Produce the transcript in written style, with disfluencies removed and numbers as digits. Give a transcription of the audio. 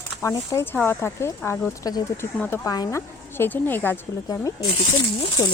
অনেকটাই ছাওয়া থাকে, আর রোদটা যেহেতু ঠিকমতো পায় না, সেই জন্য এই গাছগুলোকে আমি এইদিকে নিয়ে চলে।